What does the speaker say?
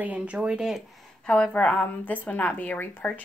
Enjoyed it. However, this would not be a repurchase.